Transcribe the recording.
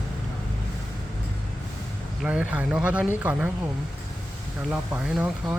เราจะถ่ายน้องเขาเท่านี้ก่อนนะครับผม เดี๋ยวเราปล่อยให้น้องเขา